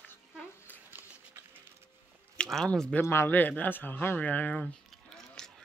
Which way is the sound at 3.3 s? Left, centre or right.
Left.